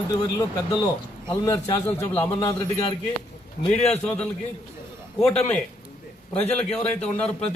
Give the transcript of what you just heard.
మంత్రివర్యులు పెద్దలు పలమనేరు శాసనసభ్యులు అమర్నాథ్ రెడ్డి గారికి, మీడియా సోదరులకి, కూటమి ప్రజలకు ఎవరైతే ఉన్నారో ప్రతి